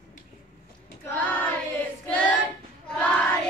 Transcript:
God is good. God.